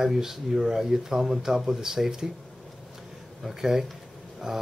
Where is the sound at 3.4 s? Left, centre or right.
Centre.